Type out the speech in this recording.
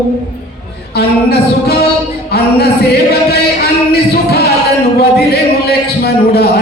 అన్న సుఖాలు అన్న సేవకై అన్ని సుఖాలను వదిలెను లక్ష్మణుడా.